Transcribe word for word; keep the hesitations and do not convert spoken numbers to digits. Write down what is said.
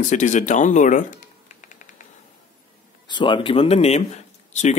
It is a downloader, so I've given the name. So you